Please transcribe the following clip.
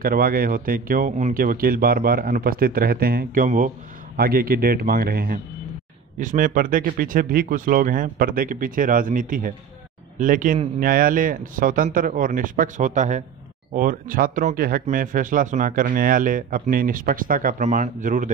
करवा गए होते, क्यों उनके वकील बार बार अनुपस्थित रहते हैं, क्यों वो आगे की डेट मांग रहे हैं। इसमें पर्दे के पीछे भी कुछ लोग हैं, पर्दे के पीछे राजनीति है, लेकिन न्यायालय स्वतंत्र और निष्पक्ष होता है और छात्रों के हक में फैसला सुनाकर न्यायालय अपनी निष्पक्षता का प्रमाण जरूर दे।